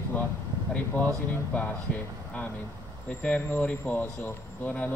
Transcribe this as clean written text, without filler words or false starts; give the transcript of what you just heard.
Riposino in pace. Amen. L'eterno riposo dona loro.